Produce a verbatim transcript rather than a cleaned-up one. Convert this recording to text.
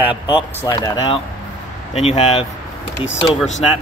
Tab up, slide that out. Then you have these silver snap.